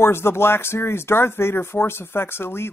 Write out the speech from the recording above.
Wars The Black Series Darth Vader Force Effects Elite.